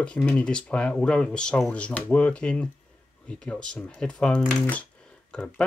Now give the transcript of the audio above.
Working MiniDisc player, although it was sold as not working. We got some headphones, got a